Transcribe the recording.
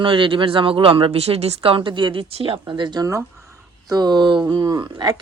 Readymade জামাগুলো আমরা বিশেষ ডিসকাউন্টে দিয়ে দিচ্ছি আপনাদের জন্য। তো।